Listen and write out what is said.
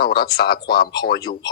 รักษาความพออยู่